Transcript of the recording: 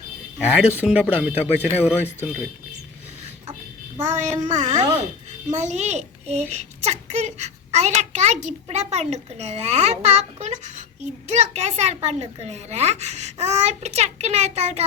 Add వస్తున్నప్పుడు అమితాబ్ బచ్చన్ ఎవరో ఇస్తుండ్రి. బావమ్మ మళ్ళీ చక్క ఐరక్క ఇప్పుడే పండుకున్నారా, పాప కూడా ఇద్దరు ఒకేసారి పండుకున్నారా? ఇప్పుడు చక్కన అవుతారు.